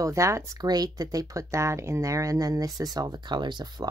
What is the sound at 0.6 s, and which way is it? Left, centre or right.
Speech, right.